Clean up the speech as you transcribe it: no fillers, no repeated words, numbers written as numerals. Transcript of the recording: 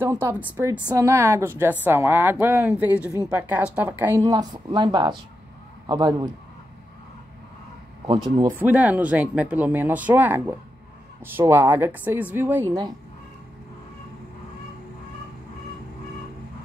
Então, tava desperdiçando a água, judiação. A água, em vez de vir pra cá, estava caindo lá embaixo. Olha o barulho. Continua furando, gente, mas pelo menos achou água. Achou a água que vocês viram aí, né?